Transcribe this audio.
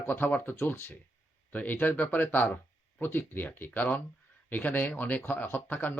কথাবার্তা চলছে, তো এটার ব্যাপারে তার প্রতিক্রিয়া কি? কারণ এখানে অনেক হত্যাকাণ্ড।